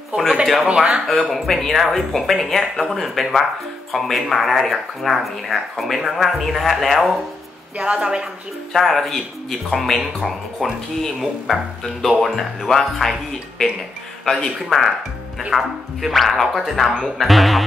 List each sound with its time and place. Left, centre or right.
0.7 s a woman's voice: centre
1.3 s speech: centre
7.7 s a woman's voice: centre
8.7 s speech: centre